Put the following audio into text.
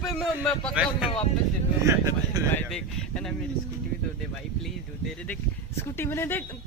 मैं पक्का मैं वापस दे दूंगा भाई, भाई, भाई, देख, है ना, मेरी स्कूटी भी धो दे भाई, प्लीज धो दे रे। देख स्कूटी मैंने देख।